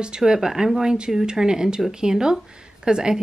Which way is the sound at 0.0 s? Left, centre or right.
Centre.